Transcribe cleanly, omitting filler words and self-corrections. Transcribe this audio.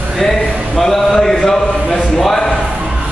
Okay, my left leg is out nice and wide.